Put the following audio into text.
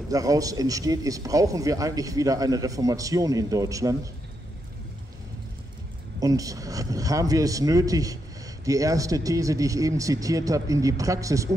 Daraus entsteht, ist, brauchen wir eigentlich wieder eine Reformation in Deutschland? Und haben wir es nötig, die erste These, die ich eben zitiert habe, in die Praxis